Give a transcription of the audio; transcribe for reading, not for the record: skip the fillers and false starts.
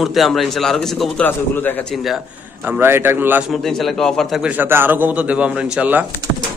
মুহূর্তে আমরা ইনশাল্লাহ আরো কিছু কবুতর আছে, ওগুলো দেখাচ্ছি আমরা। এটা একদম লাস্ট মুহূর্তে ইনশাল্লাহ একটা অফার থাকবে, এর সাথে আরো কবুতর দেবো আমরা ইনশাল্লাহ।